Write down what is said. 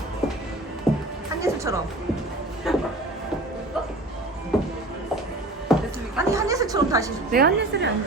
한예슬처럼. 됐습니까? 아니, 한예슬처럼 다시. 내가 한예슬이 아니야.